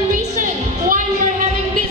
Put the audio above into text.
Reason why we are having this.